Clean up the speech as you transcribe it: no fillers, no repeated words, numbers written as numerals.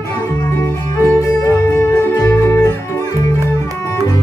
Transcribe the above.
(no speech)